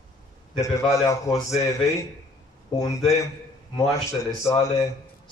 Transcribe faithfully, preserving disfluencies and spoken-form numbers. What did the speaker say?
De pe Valea Hozevei, unde moaștele sale.